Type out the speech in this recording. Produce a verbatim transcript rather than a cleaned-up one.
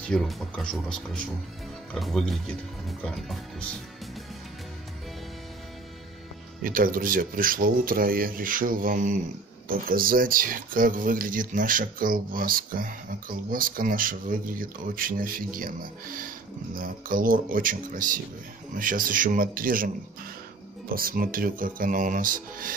Покажу, расскажу, как выглядит, какая на вкус. Итак, друзья, пришло утро, я решил вам показать, как выглядит наша колбаска. А колбаска наша выглядит очень офигенно. Да, колор очень красивый. Но сейчас еще мы отрежем, посмотрю, как она у нас.